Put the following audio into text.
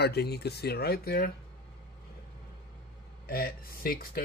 You can see it right there at 6:30.